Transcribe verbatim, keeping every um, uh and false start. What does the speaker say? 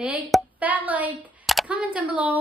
Big fat like, comment down below.